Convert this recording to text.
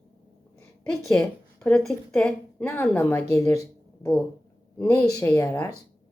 Peki pratikte ne anlama gelir bu? Ne işe yarar?